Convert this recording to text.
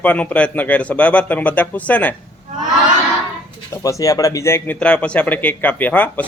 આપવાનો પ્રયત્ન કર્યો છે, બરાબર? તમે બધા ખુશ છે ને? તો પછી આપણે બીજા એક મિત્ર આવે પછી આપણે કેક કાપીએ. હા, પછી.